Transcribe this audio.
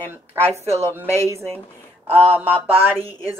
I feel amazing. My body is